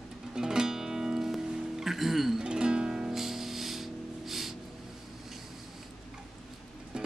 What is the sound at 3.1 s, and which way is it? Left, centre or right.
Music, centre.